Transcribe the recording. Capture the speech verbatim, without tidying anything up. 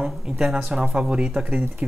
Internacional favorito, acredito que